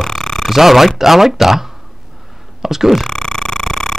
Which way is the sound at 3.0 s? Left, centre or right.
Left.